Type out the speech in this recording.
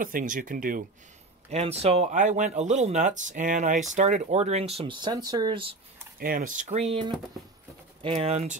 Things you can do. And so I went a little nuts and I started ordering some sensors and a screen and